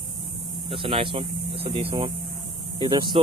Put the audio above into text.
That's a nice one. That's a decent one. Yeah, they're still.